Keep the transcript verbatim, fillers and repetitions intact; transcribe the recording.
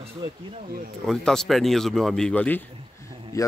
Onde tá as perninhas do meu amigo ali. E